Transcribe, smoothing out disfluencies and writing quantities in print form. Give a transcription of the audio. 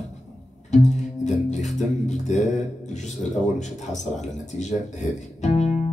إذا اللي خدم بالكدا الجزء الأول مش يتحصل على النتيجة هذه.